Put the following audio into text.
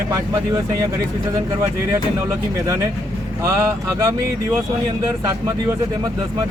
પાંચમા દિવસે અહીંયા ગણેશ વિસર્જન કરવા જઈ રહ્યા છે નવલખી મેદાને. આગામી દિવસોની અંદર સાતમા દિવસે તેમજ 10મા.